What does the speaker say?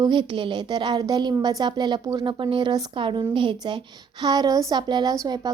घेतलेलं आहे. तर अर्ध्या लिंबाचा आपल्याला पूर्णपणे रस काढून घ्यायचा आहे. हा रस आपल्याला स्वयंपाक.